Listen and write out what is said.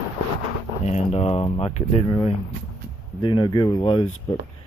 And I didn't really do no good with Lowe's, but